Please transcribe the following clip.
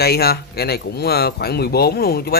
Cây ha, cây này cũng khoảng 14 luôn chú bác.